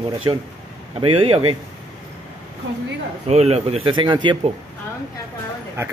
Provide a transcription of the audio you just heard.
Conmemoración. ¿A mediodía o qué? Como tú digas. No, cuando ustedes tengan tiempo. ¿A dónde?